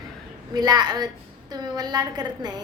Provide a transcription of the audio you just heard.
तुम्ही मला लाड करत नाही.